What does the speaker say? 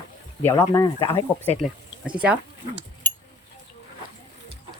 เดี๋ยวรอบหน้าจะเอาให้ครบเซตเลยมาสิเจ้า